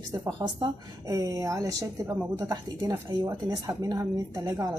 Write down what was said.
بصفة خاصة، علشان تبقى موجودة تحت ايدينا في اي وقت نسحب منها من التلاجة على.